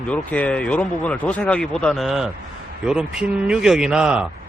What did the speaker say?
요렇게 요런 부분을 도색하기보다는 요런 핀 유격이나.